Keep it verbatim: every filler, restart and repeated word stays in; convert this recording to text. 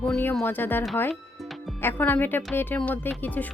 লোভনীয় মজাদার হয়। এখন আমি একটা প্লেটের মধ্যে কিছু।